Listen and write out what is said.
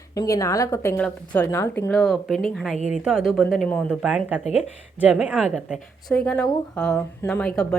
ನಿಮಗೆ 4 ತಿಂಗಳ, ಸಾರಿ, 4 ತಿಂಗಳು ಪೆಂಡಿಂಗ್ ಹಣ ಏನಿತ್ತು ಅದು ಬಂದು ನಿಮ್ಮ ಒಂದು ಬ್ಯಾಂಕ್ ಖಾತೆಗೆ ಜಮೆ ಆಗುತ್ತೆ. ಸೊ ಈಗ ನಾವು ನಮ್ಮ ಈಗ.